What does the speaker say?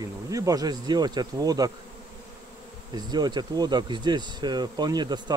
Либо же сделать отводок. Сделать отводок. Здесь вполне достаточно.